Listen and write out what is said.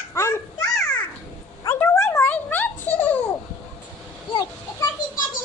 I don't want more Reggie. Because he's getting.